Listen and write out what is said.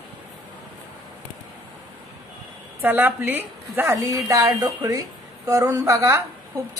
चला आपली झाली डाळ ढोकळी, करून बघा खूप.